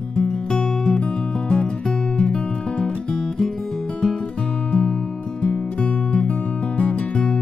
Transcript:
(no speech)